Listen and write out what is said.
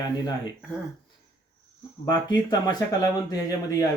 आणि आहे. बाकी तमाशा कलावंत ह्याच्यामध्ये यावे.